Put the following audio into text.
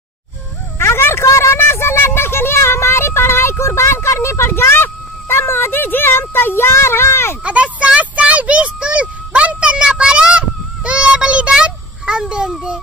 अगर कोरोना से लड़ने के लिए हमारी पढ़ाई कुर्बान करनी पड़ जाए तो मोदी जी हम तैयार हैं। अगर 7 साल भी स्कूल बंद करना पड़े तो ये बलिदान हम देंगे।